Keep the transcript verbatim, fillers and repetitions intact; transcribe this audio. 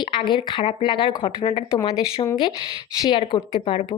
আগের খারাপ লাগার ঘটনাটা তোমাদের সঙ্গে শেয়ার করতে পারবো।